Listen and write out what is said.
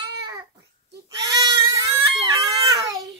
Chị.